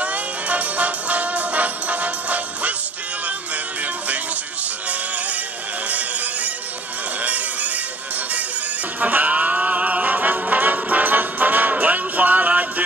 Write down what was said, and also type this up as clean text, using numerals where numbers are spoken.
With still a million things to say. Now, when twilight.